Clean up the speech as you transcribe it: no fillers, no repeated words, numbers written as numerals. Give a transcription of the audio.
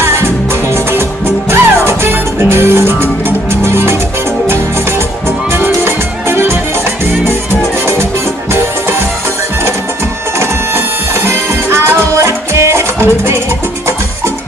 Ahora quieres volver.